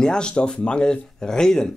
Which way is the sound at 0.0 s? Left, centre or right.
Left.